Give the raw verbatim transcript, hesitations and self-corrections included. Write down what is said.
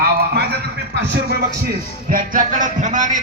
माझ्यातर्फे पाचशे रुपये बक्षीस. ज्याच्याकडे धन आणि.